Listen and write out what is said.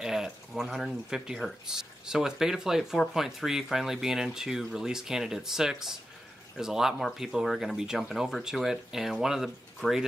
At 150 hertz. So with Betaflight 4.3 finally being into release candidate 6, there's a lot more people who are going to be jumping over to it, and one of the